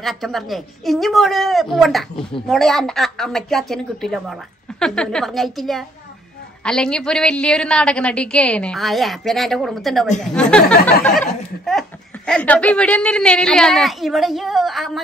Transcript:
അച്ഛൻ പറഞ്ഞേ, ഇനി മോള് പോവണ്ട മോളെ, അമ്മയ്ക്കും അച്ഛനും കിട്ടില്ല മോളെ എന്ന് പറഞ്ഞയച്ചില്ല. അല്ലെങ്കിൽ ഇപ്പൊ ഒരു വലിയൊരു നാടക നടിക്കേനെ. ആയാ പിന്നെ എന്റെ കുടുംബത്തുണ്ടാവില്ല. അപ്പൊ ഇവിടെ ഒന്നിരുന്നേനില്ല. ഇവിടെ ഈ.